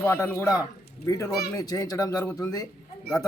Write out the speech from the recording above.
బాటను కూడా బీటీ రోడ్డుని చేయించడం జరుగుతుంది. గత